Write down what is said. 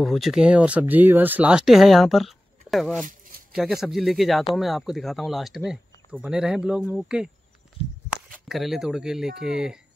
हो चुके हैं और सब्जी बस लास्ट ही है यहाँ पर। अब क्या क्या सब्जी लेके जाता हूँ मैं आपको दिखाता हूँ लास्ट में, तो बने रहें ब्लॉग में। ओके, करेले तोड़ के लेके।